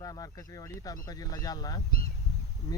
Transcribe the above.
राहणार कचरेवाडी, तालुका जिल्हा जालना. मी.